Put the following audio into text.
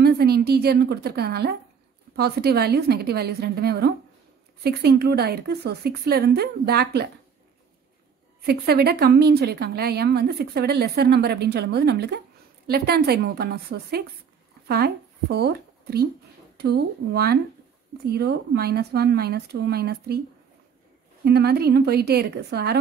Is an இன்டீஜர்னு கொடுத்துருக்கறதுனால positive values, negative values ரெண்டுமே வரும். 6 include ஆயிருக்கு. ஸோ 6லேருந்து பேக்கில் 6ஐ விட கம்மின்னு சொல்லியிருக்காங்களே, எம் வந்து 6ஐ விட லெஸர் நம்பர் அப்படின்னு சொல்லும்போது நம்மளுக்கு left hand side move பண்ணோம். So 6 5 4 3 2 1 0 -1 -2 -3 இந்த மாதிரி இன்னும் போயிட்டே இருக்குது. ஸோ ஆரோ.